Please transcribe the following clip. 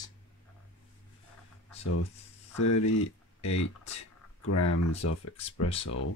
So 38 grams of espresso.